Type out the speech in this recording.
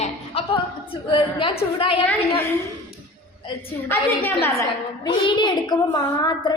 അപ്പൊ ഞാൻ ചൂടായ പിന്നെ അത് ഞാൻ പറഞ്ഞ വീഡിയോ എടുക്കുമ്പോൾ മാത്രം.